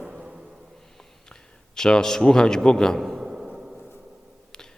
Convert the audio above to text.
Trzeba słuchać Boga.